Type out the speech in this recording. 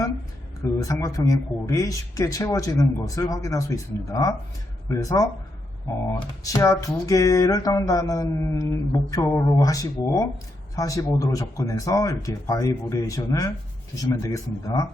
그 삼각형의 골이 쉽게 채워지는 것을 확인할 수 있습니다. 그래서 치아 두 개를 닦는다는 목표로 하시고 45도로 접근해서 이렇게 바이브레이션을 주시면 되겠습니다.